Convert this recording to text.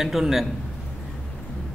টুল নেন।